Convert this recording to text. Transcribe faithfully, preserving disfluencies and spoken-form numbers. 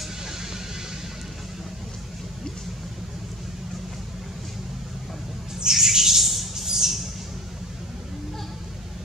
(no speech)